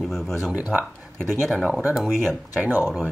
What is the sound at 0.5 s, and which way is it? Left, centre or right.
Speech, centre.